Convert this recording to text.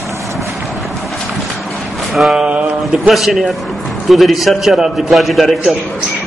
The questionnaire to the researcher or the project director.